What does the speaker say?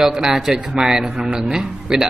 ក្តារចុចខ្មែរនៅក្នុងហ្នឹងណាវាដាក់។